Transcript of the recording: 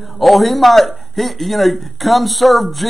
Oh, he might, come serve Jesus.